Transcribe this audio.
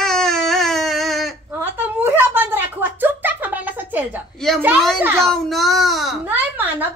हां तो मुंह बंद राखू आ चुपचाप हमरा लग से चल जाओ। ये मान जाओ ना। नहीं मानब।